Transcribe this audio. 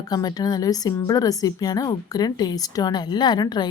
പറ്റുന്ന നല്ലൊരു സിമ്പിൾ റെസിപ്പിയാണ്. ഉഗ്രൻ ടേസ്റ്റുമാണ്. എല്ലാവരും ട്രൈ.